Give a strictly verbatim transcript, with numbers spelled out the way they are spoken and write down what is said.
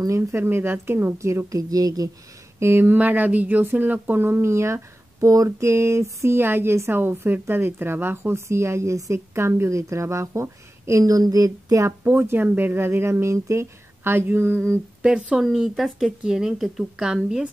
Una enfermedad que no quiero que llegue. Eh, maravilloso en la economía porque sí hay esa oferta de trabajo, sí hay ese cambio de trabajo en donde te apoyan verdaderamente. Hay un, personitas que quieren que tú cambies.